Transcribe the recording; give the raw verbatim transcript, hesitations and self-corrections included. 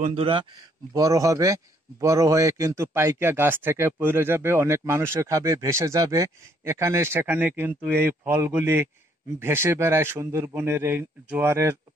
বন্ধুরা, বড় হবে, বড় হয়ে কিন্তু পাইকা গাছ থেকে পড়ে যাবে, অনেক মানুষে খাবে, ভেসে যাবে। এখানে সেখানে কিন্তু এই ফলগুলি ভেসে বেড়ায় সুন্দরবনের এই জোয়ারের।